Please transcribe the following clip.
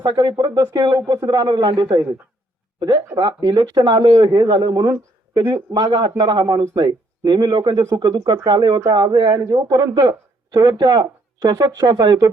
सकाळी परत दसकेला उपस्थित राहणार लांडे साहेब. म्हणजे इलेक्शन आलं, हे झालं म्हणून कधी मागं हटणारा हा माणूस नाही. नेहमी लोकांच्या सुखदुःखात कालही होता, आजही आहे आणि जोपर्यंत शेवटच्या श्वासात श्वास आहे तो.